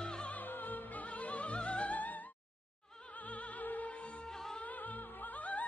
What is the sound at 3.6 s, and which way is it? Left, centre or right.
Music, left.